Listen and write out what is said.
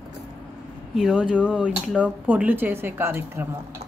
ఈరోజు ఇంట్లో పొడులు చేసే కార్యక్రమం.